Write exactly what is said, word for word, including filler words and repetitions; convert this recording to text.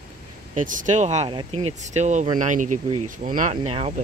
It's still hot. I think it's still over ninety degrees. Well, not now, but.